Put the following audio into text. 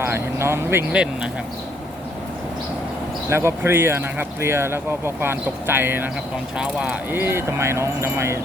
เห็นน้องวิ่งเล่นนะครับ แล้วก็เพลียนะครับเพลียแล้วก็พ่อควานตกใจนะครับ ตอนเช้าว่า เอ๊ะทำไมน้องทำไม